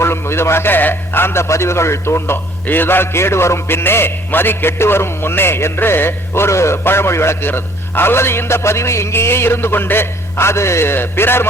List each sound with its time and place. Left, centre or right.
0.0 s a man's voice: left